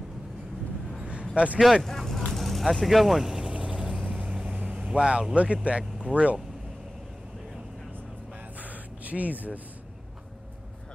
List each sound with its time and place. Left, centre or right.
1.3 s speech: right
1.6 s speech: centre
1.9 s vehicle: centre
4.6 s vehicle: right
5.3 s speech: right
8.5 s gasp: right